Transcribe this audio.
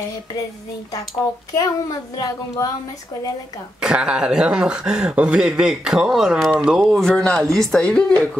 Representar qualquer uma do Dragon Ball é uma escolha legal. Caramba, o Bebecão, mano, mandou o jornalista aí, Bebeco.